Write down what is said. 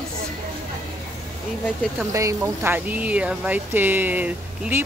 E vai ter também montaria, vai ter.